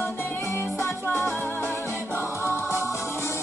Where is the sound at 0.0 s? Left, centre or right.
Left.